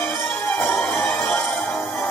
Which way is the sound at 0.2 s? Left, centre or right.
Left.